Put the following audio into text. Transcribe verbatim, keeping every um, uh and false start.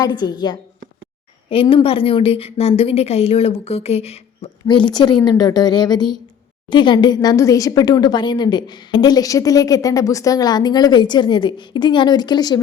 ചെയ്യുക എന്നും പറഞ്ഞുകൊണ്ട് നന്ദുവിന്റെ കയ്യിലുള്ള ബുക്കൊക്കെ വലിച്ചെറിയുന്നുണ്ട് കേട്ടോ രേവതി. ഇത് കണ്ട് നന്ദു ദേഷ്യപ്പെട്ടുകൊണ്ട് പറയുന്നുണ്ട്, എന്റെ ലക്ഷ്യത്തിലേക്ക് എത്തേണ്ട പുസ്തകങ്ങളാണ് നിങ്ങൾ വലിച്ചെറിഞ്ഞത്, ഇത് ഞാൻ ഒരിക്കലും ക്ഷമി.